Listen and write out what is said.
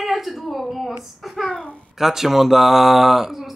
Ja ću duva u nos. Kad ćemo da... Uzmem.